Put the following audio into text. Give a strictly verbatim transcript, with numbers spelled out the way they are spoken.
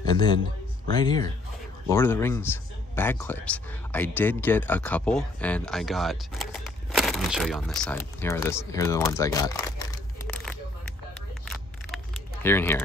And then right here, Lord of the Rings bag clips. I did get a couple, and I got, let me show you on this side. Here are this, here are the ones I got. Here and here.